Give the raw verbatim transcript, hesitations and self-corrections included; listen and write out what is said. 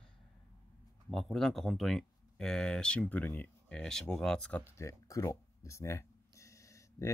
まあこれなんか本当に、えー、シンプルに、えー、シボが使ってて黒ですね。で、